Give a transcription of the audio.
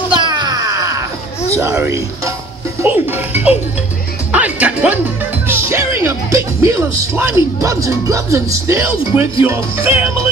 Sorry. Oh, I've got one. Sharing a big meal of slimy bugs and grubs and snails with your family.